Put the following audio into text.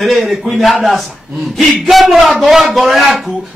Rĩrĩ Queen Hadasa, hinga mũrango wa ngoro yaku.